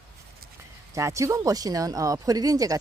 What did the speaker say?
자, 지금 보시는 프리린제.